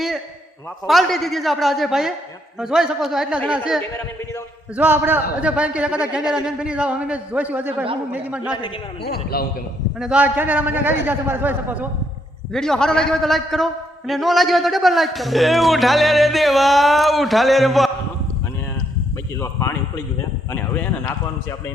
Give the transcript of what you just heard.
પાલટી દીધી છે આપણે અજયભાઈએ. જોઈ શકો છો, એટલા જણા છે. જો આપણે અજયભાઈ કે એકાદા કેમેરામેન બની જાવ, અમે જોઈશું અજયભાઈ હું મેગીમાં નાખે. અને જો આ કેમેરામેન આવી ગયા છે મારે, જોઈ શકો છો. વિડીયો સારો લાગ્યો હોય તો લાઈક કરો અને ન લાગ્યો હોય તો ડબલ લાઈક કરો. એ ઉઠાલે રે દેવા, ઉઠાલે રે. અને બાકી જો પાણી ઉકળી ગયું છે અને હવે એને નાખવાનું છે આપણે.